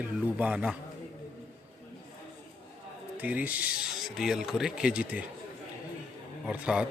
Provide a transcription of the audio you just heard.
Lubana 30 Real করে কেজিতে, অর্থাৎ।